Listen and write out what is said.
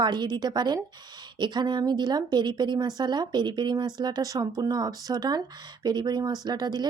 বাড়িয়ে দিতে পারেন। এখানে আমি দিলাম পেরি পেরি মশলা। পেরি পেরি মশলাটা সম্পূর্ণ optional. Peri peri মশলাটা দিলে